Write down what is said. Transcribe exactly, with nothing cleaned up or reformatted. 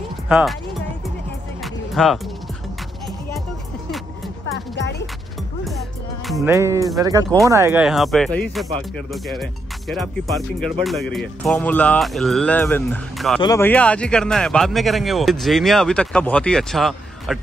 हाँ हाँ या तो गाड़ी नहीं, मैंने कहा कौन आएगा यहाँ पे, सही से पार्क कर दो, कह रहे हैं, कह रहे आपकी पार्किंग गड़बड़ लग रही है। फॉर्मूला इलेवन का चलो भैया आज ही करना है, बाद में करेंगे वो। जेनिया अभी तक का बहुत ही अच्छा।